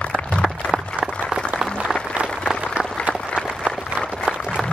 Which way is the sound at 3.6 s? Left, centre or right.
Centre.